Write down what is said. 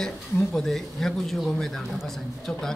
向こうで115メーターの高さにちょっと。